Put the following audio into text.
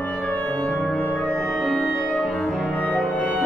(no speech)